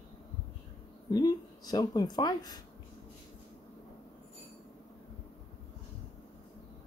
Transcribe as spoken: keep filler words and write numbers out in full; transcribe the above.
Really? seven point five?